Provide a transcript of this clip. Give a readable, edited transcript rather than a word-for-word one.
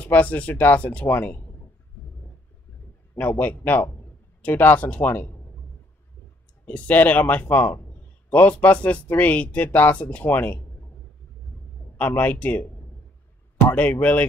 Ghostbusters 2020. No, wait, no. 2020. It said it on my phone. Ghostbusters 3 2020. I'm like, dude, are they really